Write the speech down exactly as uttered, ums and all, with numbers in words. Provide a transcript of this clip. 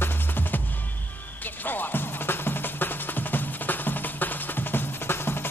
Get raw.